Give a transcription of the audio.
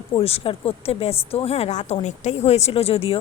পরিষ্কার করতে ব্যস্ত। হ্যাঁ, রাত অনেকটাই হয়েছিল যদিও।